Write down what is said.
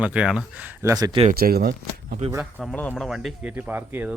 ഒക്കെയാണ് എല്ലാം സെറ്റ് ചെയ്ത് വെച്ചേക്കുന്നത്. അപ്പോൾ ഇവിടെ നമ്മൾ നമ്മുടെ വണ്ടി കയറ്റി പാർക്ക് ചെയ്തത്.